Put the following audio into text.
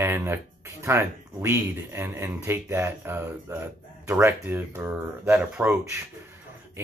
And kind of lead and take that directive or that approach.